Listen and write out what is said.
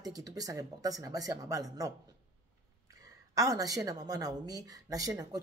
Te ke topesaka importance na basi ya mabala, non. Awa na chaîne ya Mama Naomi, na chaîne ya coach.